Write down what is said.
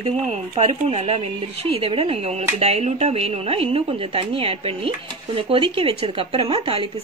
இதுவும் பருப்பும் நல்லா வெந்துருச்சு. இதை விட நீங்கள் உங்களுக்கு டைலூட்டாக வேணும்னா இன்னும் கொஞ்சம் தண்ணி ஆட் பண்ணி கொஞ்சம் கொதிக்க வச்சதுக்கப்புறமா தாளிப்பு.